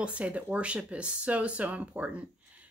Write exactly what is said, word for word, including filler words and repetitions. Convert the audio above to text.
Say that worship is so, so important.